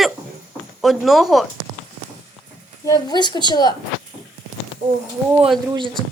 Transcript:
Одного. Я вискочила. Ого, друзі, це.